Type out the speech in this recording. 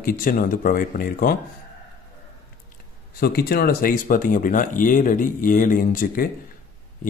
Kitchen வந்து provide பண்ணியிருக்கோம். So கிச்சனோட size பார்த்திங்க அப்படின்னா 7 அடி 7 இன்ச்சுக்கு.